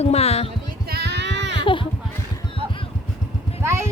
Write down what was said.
มา สวัสดีจ้า ได้